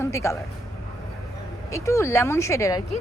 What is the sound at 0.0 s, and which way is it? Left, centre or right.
Speech, centre.